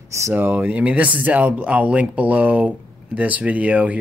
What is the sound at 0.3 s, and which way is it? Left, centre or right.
Speech, right.